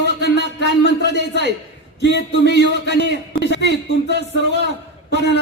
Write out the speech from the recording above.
युवकांना कान मंत्र द्यायचा आहे की तुम्ही युवकांनी तुमचं सर्व.